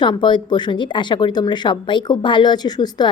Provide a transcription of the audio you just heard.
শম্পা প্রসেনজিৎ। আশা করি তোমরা সবাই খুব ভালো আছো, সুস্থ।